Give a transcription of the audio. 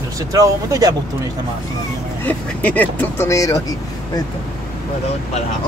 Se trovo, ma dove bottone sta macchina mia? Qui è tutto nero. Aspetta, guarda, guarda.